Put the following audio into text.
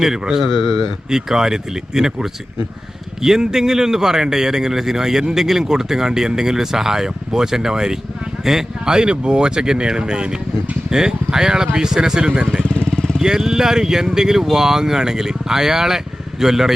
ഒരു പ്രശ്നം ഈ കാര്യത്തിൽ ഇതിനെക്കുറിച്ച് എന്തെങ്കിലും ഒന്ന് പറയണ്ടേ? ഏതെങ്കിലും ഒരു സിനിമ എന്തെങ്കിലും കൊടുത്തുങ്ങാണ്ട് എന്തെങ്കിലും ഒരു സഹായം ബോച്ചന്റെ മാതിരി. അതിന് ബോച്ചക്ക് തന്നെയാണ് മെയിൻ. അയാളെ ബിസിനസ്സിലും തന്നെ എല്ലാവരും എന്തെങ്കിലും വാങ്ങുകയാണെങ്കിൽ അയാളെ ജ്വല്ലറി.